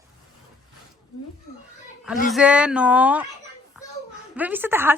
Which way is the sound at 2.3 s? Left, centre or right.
Centre.